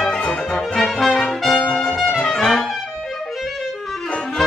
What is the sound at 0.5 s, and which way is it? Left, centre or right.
Brass instrument, centre.